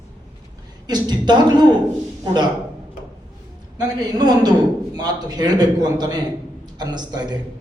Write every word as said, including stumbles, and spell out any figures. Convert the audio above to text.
ಇಷ್ಟಿದ್ದಾಗಲೂ ಕೂಡ ನನಗೆ ಇನ್ನೂ ಒಂದು ಮಾತು ಹೇಳಬೇಕು ಅಂತಲೇ ಅನ್ನಿಸ್ತಾ ಇದೆ.